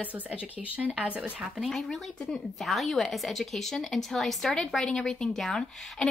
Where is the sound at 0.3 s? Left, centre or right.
Right.